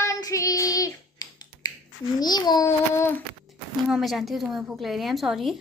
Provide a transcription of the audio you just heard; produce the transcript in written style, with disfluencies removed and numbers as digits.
नीमो, नीमो मैं जानती हूँ तुम्हें भूख लग रही है, I am sorry.